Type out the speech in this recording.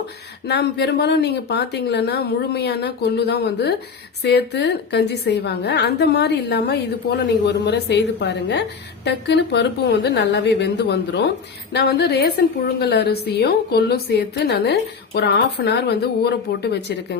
நாம் பெரும்பாலும் நீங்க பாத்தீங்கன்னா முழுமையான கொள்ளு தான் வந்து சேர்த்து கஞ்சி செய்வாங்க. அந்த மாதிரி இல்லாம இது போல நீங்க ஒரு முறை செய்து பாருங்க. டக்குன்னு பருப்பும் வந்து நல்லாவே வெந்து வந்துடும். நான் வந்து ரேஷன் புழுங்கல் அரிசியும் கொள்ளும் சேர்த்து நான் ஒரு 1/2 an hour வந்து ஊற போட்டு வச்சிருக்கேன்.